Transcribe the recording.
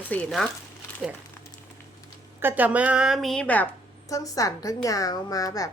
ซี้เนาะ เนี่ย ก็จะมามีแบบทั้งสั้นทั้งยาวมาแบบ